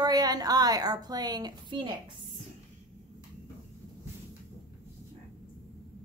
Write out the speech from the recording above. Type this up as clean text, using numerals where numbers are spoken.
Victoria and I are playing Phoenix.